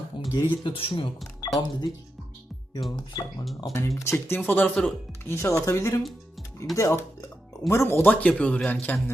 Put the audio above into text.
Oğlum geri gitme tuşum yok. Tamam dedik. Yok, bir şey yapmadı. Yani çektiğim fotoğrafları inşallah atabilirim. Bir de umarım odak yapıyordur yani kendine.